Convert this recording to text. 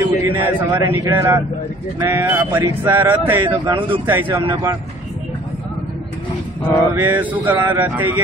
ઉઠીને સવારે નીકળેલા ને આ પરીક્ષા રદ થઈ તો ઘણું દુઃખ થાય છે અમને પણ. હવે શું કરવાનું, રદ થઈ ગઈ.